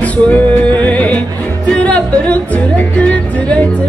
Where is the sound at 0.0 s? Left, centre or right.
Centre.